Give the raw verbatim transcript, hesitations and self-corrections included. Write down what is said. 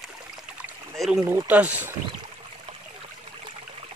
Mayroong butas.